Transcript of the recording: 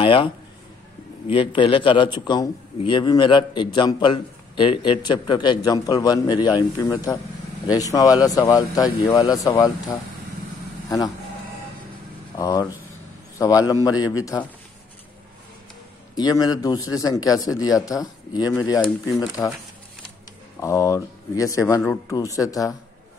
आया, ये पहले करा चुका हूँ। ये भी मेरा एग्जाम्पल 8 चैप्टर का एग्जाम्पल 1 मेरी आईएमपी में था। रेशमा वाला सवाल था, ये वाला सवाल था, है ना, और सवाल नंबर ये भी था। ये मेरे दूसरी संख्या से दिया था, ये मेरी आईएमपी में था, और ये 7√2 से था।